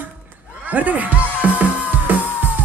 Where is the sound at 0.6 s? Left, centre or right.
Right.